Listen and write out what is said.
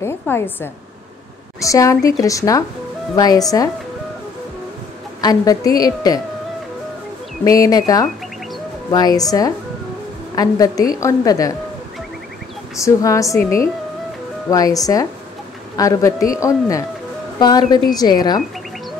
വയസ്സ്. ശാന്തി കൃഷ്ണ വയസ്സ് 58. മേനക വയസ്സ് 59. സുഹാസിനി വയസ്സ് 61. പാർവതി ജയറാം.